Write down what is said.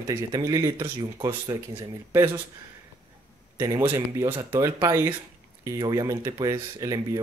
37 mililitros y un costo de 15.000 pesos. Tenemos envíos a todo el país y obviamente pues el envío.